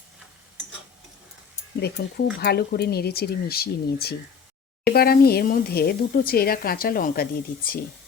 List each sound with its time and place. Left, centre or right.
2.0 s speech: left